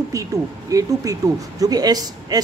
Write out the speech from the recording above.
P2, A2 P2, जो कि S